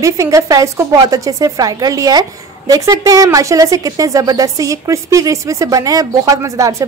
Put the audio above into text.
भी finger fries को बहुत अच्छे से फ्राई कर लिया है। देख सकते हैं माशाल्लाह से कितने ज़बरदस्त से ये क्रिस्पी क्रिस्पी से बने हैं, बहुत मज़ेदार से।